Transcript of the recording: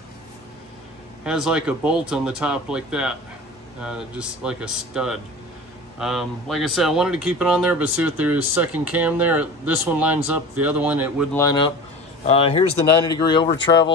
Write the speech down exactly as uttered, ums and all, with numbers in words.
Has like a bolt on the top like that, uh, just like a stud. Um, like I said, I wanted to keep it on there, but see what there's second cam there. This one lines up, the other one, it wouldn't line up. Uh, here's the ninety degree over travel.